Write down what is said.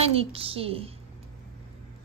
Niki.